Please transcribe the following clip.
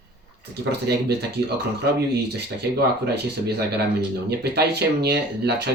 Taki po prostu jakby taki okrąg robił i coś takiego. Akurat dzisiaj sobie zagramy Nilou. Nie pytajcie mnie, dlaczego.